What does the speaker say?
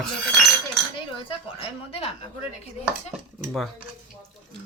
এখানেই রয়েছে, কড়াইয়ের মধ্যে রান্না করে রেখে দিয়েছে। বাহ।